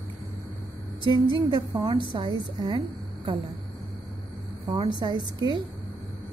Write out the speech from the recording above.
Changing the font size and colour. Font size के।